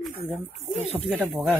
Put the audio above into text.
একদম চকীকেইটা বগা।